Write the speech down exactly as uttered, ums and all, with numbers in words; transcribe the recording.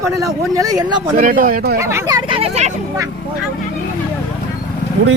பண்ணல, உன்னால என்ன பண்ண முடியும்? வண்டி எடுக்காத, ஸ்டேஷனுக்கு வா. குடி.